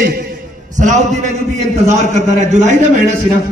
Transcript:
صلاح الدین ایوبی انتظار کردا رہیا۔ جولائی دا مہینہ سی نا۔